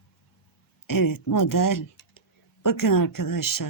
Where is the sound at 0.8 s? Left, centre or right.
Left.